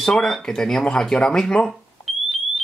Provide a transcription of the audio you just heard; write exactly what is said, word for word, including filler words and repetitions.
Que teníamos aquí ahora mismo.